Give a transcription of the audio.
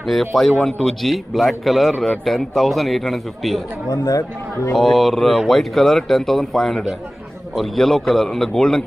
ये 512G black colour 10,850 है। 1 lakh. और वाइट कलर 10,500 है और येलो कलर मतलब गोल्डन।